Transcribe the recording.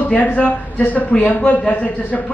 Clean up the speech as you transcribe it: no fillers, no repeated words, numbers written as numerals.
That is just a preamble, that's just a